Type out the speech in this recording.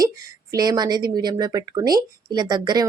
Flame అనేది మీడియంలో పెట్టుకుని ఇలా దగ్గరే.